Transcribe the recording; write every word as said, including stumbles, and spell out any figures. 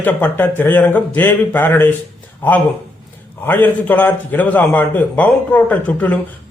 அமைக்கப்பட்ட திரையரங்கம் தேவி பாரடைஸ் ஆகும். ஆயிரத்தி தொள்ளாயிரத்தி எழுபதாம் ஆண்டு மவுண்ட் ரோட்டை சுற்றிலும்.